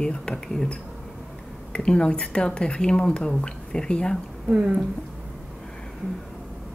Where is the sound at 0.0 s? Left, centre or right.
Centre.